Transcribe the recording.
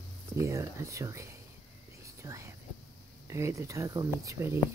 Yeah, that's okay. They still have it. Alright, the taco meat's ready.